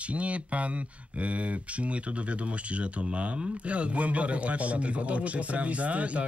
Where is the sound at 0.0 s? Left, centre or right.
Right.